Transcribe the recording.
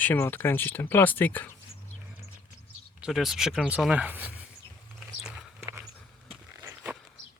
Musimy odkręcić ten plastik, który jest przykręcony.